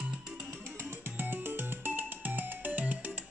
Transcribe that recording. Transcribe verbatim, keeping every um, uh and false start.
(no speech)